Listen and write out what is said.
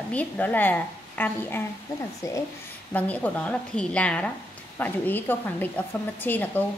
Biết đó là am, ia, rất là dễ và nghĩa của nó là thì là đó. Các bạn chú ý câu khẳng định affirmative là câu.